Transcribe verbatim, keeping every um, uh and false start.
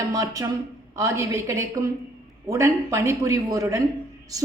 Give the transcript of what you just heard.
மாற்றம் ஆகியவை கிடைக்கும். உடன் பணிபுரிவோருடன்.